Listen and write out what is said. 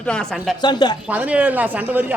நாள் சண்டை. சண்டை. 17 நாள் சண்டை வரைக்கும்.